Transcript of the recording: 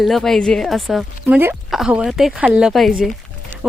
खाल्लं पाहिजे असं, म्हणजे हवं ते खाल्लं पाहिजे.